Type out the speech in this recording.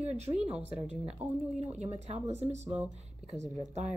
Your adrenals that are doing that. Oh no, you know what? Your metabolism is low because of your thyroid.